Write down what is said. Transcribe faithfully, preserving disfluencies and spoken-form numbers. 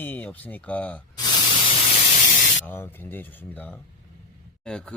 없으니까 아, 굉장히 좋습니다. 네, 그.